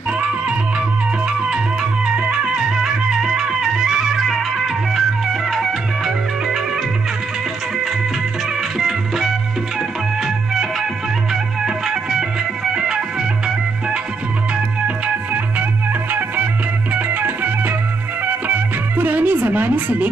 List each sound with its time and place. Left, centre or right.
0.2 s music: centre
8.7 s music: centre
16.1 s music: right